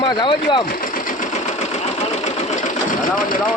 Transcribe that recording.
જાવ જો આમ. લાવો લાવો.